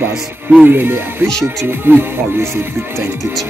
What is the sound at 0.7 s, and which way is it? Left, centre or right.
Speech, right.